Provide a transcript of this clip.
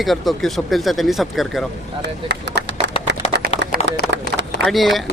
करतो की स्वप्नीलचा त्यांनी सत्कार करावा. आणि.